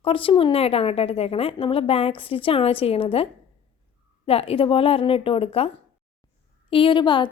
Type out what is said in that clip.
കുറച്ച് മുന്നായിട്ടാണ് കേട്ടോ എടുത്തേക്കണേ. നമ്മൾ ബാക്ക് സ്റ്റിച്ചാണ് ചെയ്യണത്. ഇതുപോലെ ഒരെണ്ണം ഇട്ട് കൊടുക്കുക. ഈ ഒരു ഭാഗത്ത്.